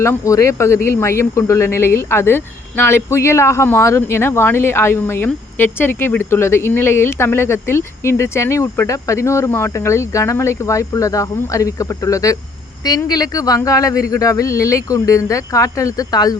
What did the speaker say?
ஒரே பகுதியில் மையம் கொண்டுள்ள நிலையில் அது நாளை புயலாக மாறும் என வானிலை ஆய்வு மையம் எச்சரிக்கை விடுத்துள்ளது. இந்நிலையில் தமிழகத்தில் இன்று சென்னை உட்பட 11 மாவட்டங்களில் கனமழைக்கு வாய்ப்புள்ளதாகவும் அறிவிக்கப்பட்டுள்ளது. தென்கிழக்கு வங்காள விரிகுடாவில் நிலை கொண்டிருந்த காற்றழுத்த தாழ்வு.